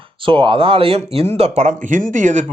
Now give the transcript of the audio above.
So அதனாலேயும் இந்த படம் ஹிந்தி எதிர்ப்பு.